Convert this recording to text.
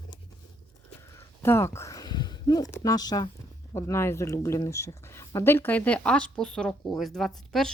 Так, ну, наша одна із улюбленіших. Моделька йде аж по 40, з 21.